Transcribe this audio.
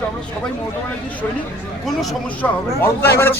আমরা সবাই মমতা ব্যানার্জির সৈনিক, কোনো সমস্যা হবে না।